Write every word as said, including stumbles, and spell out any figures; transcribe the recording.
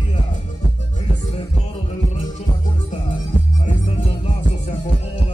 Este toro del rancho La Cuesta. Ahí están los lazos, se acomoda.